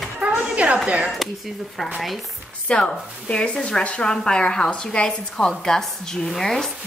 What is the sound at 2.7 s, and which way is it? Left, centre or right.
A woman's voice, left.